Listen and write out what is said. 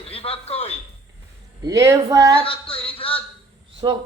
রিফাত কই? লেফাত। রিফাত কই রিফাত? চোখ।